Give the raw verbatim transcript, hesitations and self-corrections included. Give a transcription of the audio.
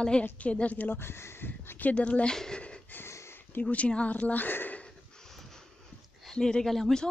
Lei a chiederglielo, a chiederle di cucinarla. Le regaliamo i soldi.